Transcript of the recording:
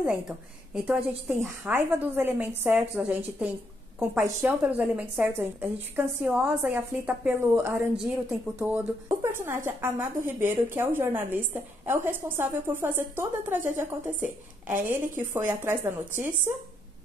Apresentam. Então a gente tem raiva dos elementos certos, a gente tem compaixão pelos elementos certos, a gente fica ansiosa e aflita pelo Arandir o tempo todo. O personagem Amado Ribeiro, que é o jornalista, é o responsável por fazer toda a tragédia acontecer. É ele que foi atrás da notícia.